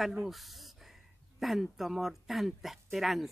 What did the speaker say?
Luz, tanto amor, tanta esperanza.